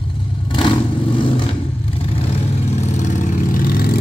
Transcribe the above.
(no speech)